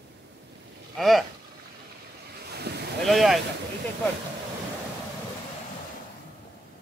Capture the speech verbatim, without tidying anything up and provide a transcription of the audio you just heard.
A ver. Ahí lo lleváis, la colita y corta.